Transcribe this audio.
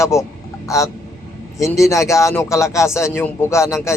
At hindi na gaano kalakasan yung buga ng